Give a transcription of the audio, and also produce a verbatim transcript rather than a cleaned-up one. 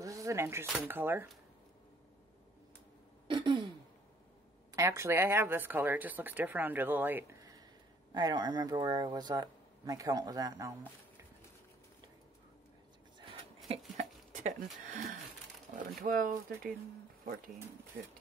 This is an interesting color. Actually, I have this color. It just looks different under the light. I don't remember where I was at. My count was at now. one, two, three, four, five, six, seven, eight, nine, ten, eleven, twelve, thirteen, fourteen, fifteen.